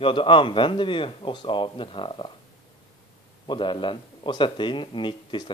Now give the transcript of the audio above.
Ja, då använder vi oss av den här modellen och sätter in 90 istället.